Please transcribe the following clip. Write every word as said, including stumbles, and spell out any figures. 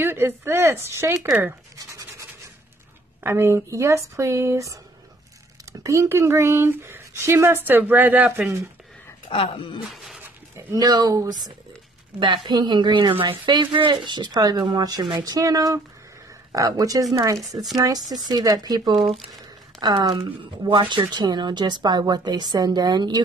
Is this shaker? I mean, yes, please. Pink and green. She must have read up and um, knows that pink and green are my favorite. She's probably been watching my channel, uh, which is nice. It's nice to see that people um, watch your channel just by what they send in. You